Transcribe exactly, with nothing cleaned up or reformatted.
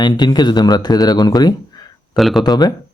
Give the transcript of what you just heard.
নাইনটিনকে যদি আমরা থ্রি দ্বারা গুণ করি, তাহলে কত হবে?